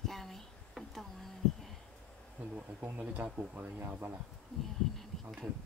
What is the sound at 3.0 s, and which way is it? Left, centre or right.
Speech, centre.